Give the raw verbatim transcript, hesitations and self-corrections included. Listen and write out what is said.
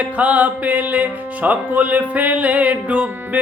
দেখা পেলে সকল ফেলে ডুববে।